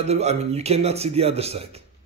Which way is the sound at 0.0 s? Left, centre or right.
Right.